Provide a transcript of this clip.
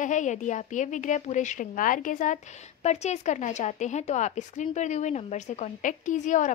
है। यदि आप ये विग्रह पूरे श्रृंगार के साथ परचेज करना चाहते हैं तो आप स्क्रीन पर दिए हुए नंबर से कांटेक्ट कीजिए और।